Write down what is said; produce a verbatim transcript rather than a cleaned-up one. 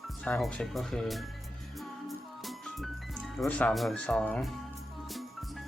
ไซน์หกสิบ ก็คือ root สามส่วนสอง